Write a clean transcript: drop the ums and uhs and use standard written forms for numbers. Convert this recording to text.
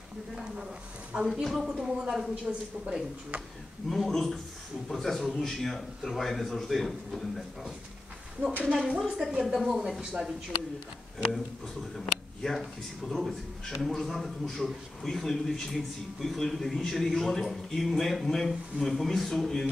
Дитина 2 роки. Але півроку тому вона розлучилася з попереднім чоловіком. Ну, процес розлучення триває не завжди в один день, правда? Ну, принаймні, можна сказати, як давно вона пішла від чоловіка? Послухайте мене, я ті всі подробиці ще не можу знати, тому що поїхали люди в Чернівці, поїхали люди в інші регіони, і ми по місцю.